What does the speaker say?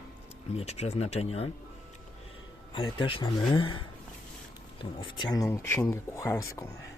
Miecz przeznaczenia. Ale też mamy tą oficjalną księgę kucharską.